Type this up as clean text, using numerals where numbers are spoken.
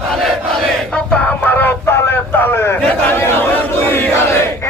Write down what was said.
জুতা মারো তালে তালে।